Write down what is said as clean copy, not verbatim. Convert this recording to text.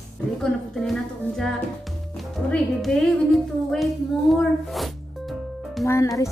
Liko na po na nato unja. Uri, baby, we need to wait more. Man, ari.